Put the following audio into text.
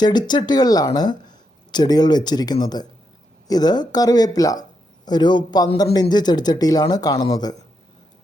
ചെടിച്ചട്ടികളിലാണ് ചെടികൾ വെച്ചിരിക്കുന്നത്. ഇത് കറിവേപ്പില ഒരു 12 ഇഞ്ച് ചെടിച്ചട്ടിയിലാണ് കാണുന്നത്.